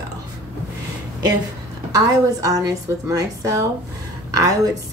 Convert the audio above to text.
If I was honest with myself, I would